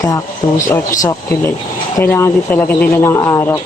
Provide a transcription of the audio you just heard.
Cactus or succulent. Kailangan din talaga nila ng araw.